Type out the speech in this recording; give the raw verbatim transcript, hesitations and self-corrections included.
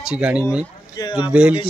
गाड़ी में जो बैल की।